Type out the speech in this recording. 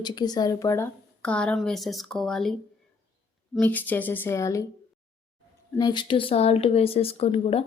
రుచికి సరిపడా కారం వేసేసుకోవాలి. మిక్స్ చేసేసేయాలి. నెక్స్ట్ సాల్ట్ వేసేసుకొని కూడా.